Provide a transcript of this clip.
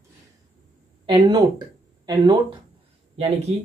N note, N note यानी कि।